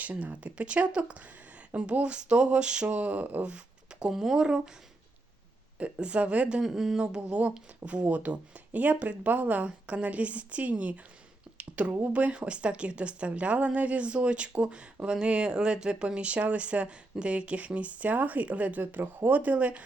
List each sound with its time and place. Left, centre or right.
0.0 s speech: right
4.0 s speech: centre
5.8 s speech: right
6.6 s speech: centre
7.2 s speech: right